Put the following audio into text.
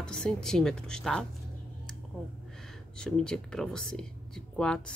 Centímetros, tá? Ó, deixa eu medir aqui pra você. De 4